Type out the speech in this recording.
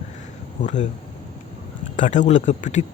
ஒரு கடவுளுக்கு.